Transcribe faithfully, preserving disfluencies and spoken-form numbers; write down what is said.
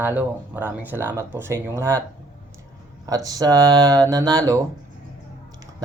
Maraming salamat po sa inyong lahat. At sa nanalo,